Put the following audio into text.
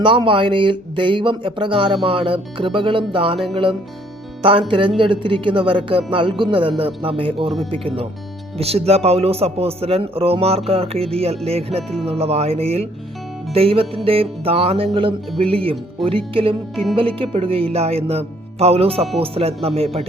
ഒന്നാം വായനയിൽ ദൈവം എപ്രകാരമാണ് കൃപകളും ദാനങ്ങളും താൻ തിരഞ്ഞെടുത്തിരിക്കുന്നവർക്ക് നൽകുന്നതെന്ന് നമ്മെ ഓർമ്മിപ്പിക്കുന്നു. വിശുദ്ധ പൗലോസ് അപ്പോസ്തലൻ റോമാർക്കാർക്ക് എഴുതിയ ലേഖനത്തിൽ നിന്നുള്ള വായനയിൽ ദൈവത്തിന്റെ ദാനങ്ങളും വിളിയും ഒരിക്കലും പിൻവലിക്കപ്പെടുകയില്ല എന്ന് പൗലോസ് അപ്പോസ്തലൻ നമ്മെ